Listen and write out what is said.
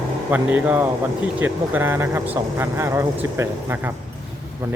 วันนี้ก็วันที่ 7 มกรานะครับ 2568 นะครับ วัน